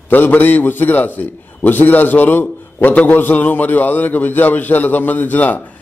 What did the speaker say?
తదుపరి వృశ్చిక రాశి. వృశ్చిక రాశి వారు కొత్త కోర్సులను మరియు ఆధునిక విద్యా విషయాలకు సంబంధించిన